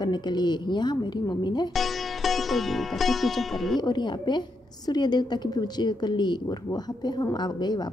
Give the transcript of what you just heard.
करने के लिए। यहाँ मेरी मम्मी ने पीपल देवता की पूजा कर ली और यहाँ पे सूर्य देवता की पूजा कर ली और वहाँ पे हम आ गए वापस।